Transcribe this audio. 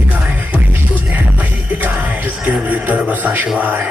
इकाई, वही शून्य है वही इकाई, जिसके भीतर बसा शिवाय।